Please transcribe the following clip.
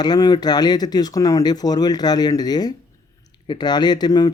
అలా మేము ట్రాలీ అయితే తీసుకున్నామండి. 4 వీల్ ట్రాలీ అండి ఇది. ఈ ట్రాలీ అయితే మేము.